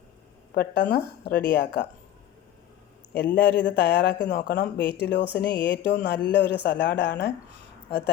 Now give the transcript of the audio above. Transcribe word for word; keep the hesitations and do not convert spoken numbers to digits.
പെട്ടെന്ന് റെഡിയാക്കാം. എല്ലാവരും ഇത് തയ്യാറാക്കി നോക്കണം. വെയിറ്റ് ലോസിന് ഏറ്റവും നല്ലൊരു സലാഡാണ്. അത്.